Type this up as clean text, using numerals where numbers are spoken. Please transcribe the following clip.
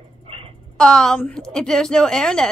If there's no internet.